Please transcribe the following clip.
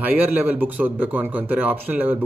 Higher level books ಓದಬೇಕು ಅನ್ಕೊಂತಾರೆ, optional level.